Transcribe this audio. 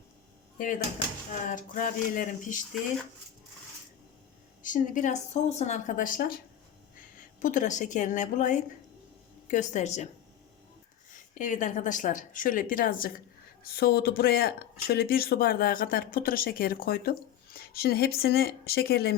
Evet arkadaşlar, kurabiyelerim pişti. Şimdi biraz soğusun arkadaşlar. Pudra şekerine bulayıp göstereceğim. Evet arkadaşlar, şöyle birazcık soğudu. Buraya şöyle bir su bardağı kadar pudra şekeri koydum. Şimdi hepsini şekerle.